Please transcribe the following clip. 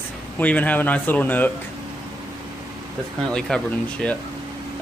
We even have a nice little nook that's currently covered in shit.